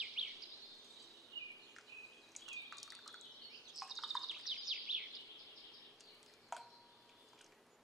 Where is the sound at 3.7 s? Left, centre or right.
Centre.